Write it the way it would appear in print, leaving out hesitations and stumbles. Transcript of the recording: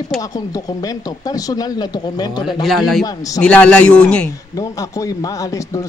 Po akong dokumento, personal na dokumento na naiwan sa nilalayo niya eh. Noong ako'y maalis doon.